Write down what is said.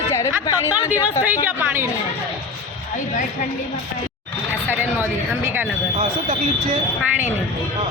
આ 3 દિવસ થઈ ગયા પાણીની. આશાબેન મોદી, અંબિકાનગર. હા, શું તકલીફ છે? પાણીની.